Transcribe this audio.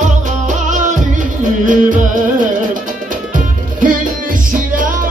Gülüşüne.